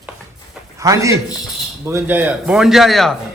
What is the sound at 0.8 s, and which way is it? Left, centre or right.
A man's voice, centre.